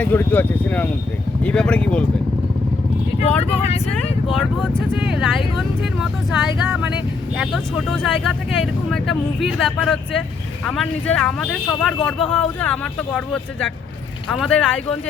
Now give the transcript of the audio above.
জড়িত আছে সিনেমার মধ্যে, এই ব্যাপারে কি বলবেন? গর্ব হচ্ছে যে রায়গঞ্জের মতো জায়গা, মানে এত ছোট জায়গা থেকে এরকম একটা মুভির ব্যাপার হচ্ছে। আমার নিজের, আমাদের সবার গর্ব হওয়া উচিত। আমার তো গর্ব হচ্ছে, যাক আমাদের রায়গঞ্জে।